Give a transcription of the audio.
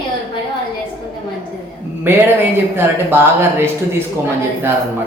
ఎవరి పని వాళ్ళు చేసుకుంటే మంచిది. మేడం ఏం చెప్తున్నారంటే బాగా రెస్ట్ తీసుకోమని చెప్తున్నారు అనమాట.